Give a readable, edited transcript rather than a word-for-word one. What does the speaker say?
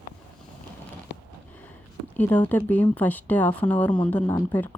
ఇదైతే బియ్యం first half an hour ముందు నానపెట్టుకు.